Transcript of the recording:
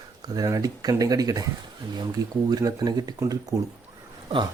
കതിരാൻ അടിക്കണ്ടെങ്കിൽ അടിക്കട്ടെ, അല്ലെങ്കിൽ നമുക്ക് ഈ കൂരിനെ തന്നെ കിട്ടിക്കൊണ്ടിരിക്കോളൂ. ആ.